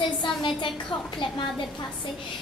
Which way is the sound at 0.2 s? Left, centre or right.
Left.